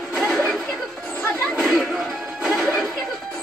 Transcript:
百裂脚。